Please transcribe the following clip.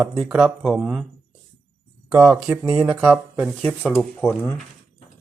วัสดีครับผม ก็คลิปนี้นะครับเป็นคลิปสรุปผล